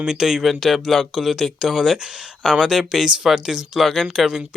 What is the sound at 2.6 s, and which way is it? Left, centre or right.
Speech, centre.